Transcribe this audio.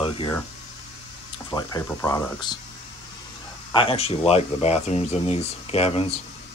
Here for like paper products. I actually like the bathrooms in these cabins.